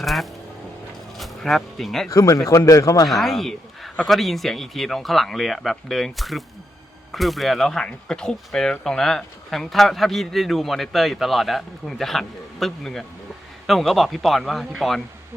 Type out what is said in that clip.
แรป แรปอย่างเงี้ย คือเหมือนคนเดินเข้ามาหา ใช่แล้วก็ได้ยินเสียงอีกทีตรงข้างหลังเลยอะแบบเดินครึบ ครึบเลยอะแล้วหันกระทุบไปตรงนั้นทั้งถ้าพี่ได้ดูมอนิเตอร์อยู่ตลอดอะผมจะหันตึ๊บนึงอะ แล้วผมก็บอกพี่ปอนว่าพี่ปอน